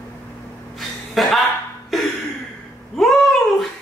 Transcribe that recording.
Woo!